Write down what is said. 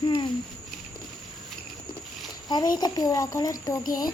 एबे इटा पिवळा कलर तो घे.